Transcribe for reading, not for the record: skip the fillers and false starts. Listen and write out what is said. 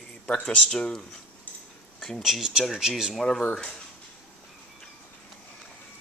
Breakfast of cream cheese, cheddar cheese, and whatever.